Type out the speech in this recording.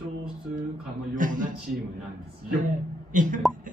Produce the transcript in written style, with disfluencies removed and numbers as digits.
するかのようなチームなんですよ。